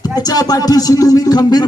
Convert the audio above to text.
त्याच्या पाठीशी तुम्ही खंबीर.